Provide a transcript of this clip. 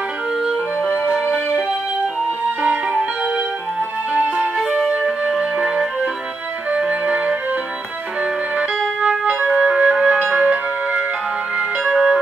(no speech)